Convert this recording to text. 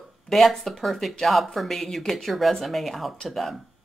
That's the perfect job for me. You get your resume out to them.